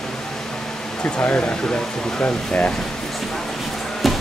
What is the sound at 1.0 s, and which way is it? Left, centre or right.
Speech, left.